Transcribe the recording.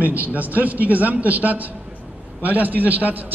Menschen, das trifft die gesamte Stadt, weil das diese Stadt